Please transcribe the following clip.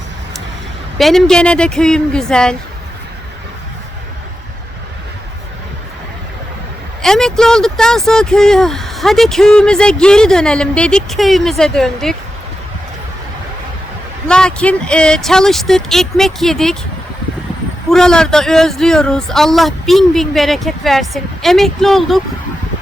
Benim gene de köyüm güzel. Emekli olduktan sonra hadi köyümüze geri dönelim dedik, köyümüze döndük. Lakin çalıştık, ekmek yedik. Buralarda özlüyoruz. Allah bin bin bereket versin. Emekli olduk.